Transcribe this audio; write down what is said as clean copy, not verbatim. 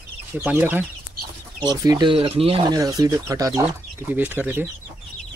ये पानी रखा है और फीड रखनी है, मैंने फीड हटा दी है क्योंकि वेस्ट कर रहे थे।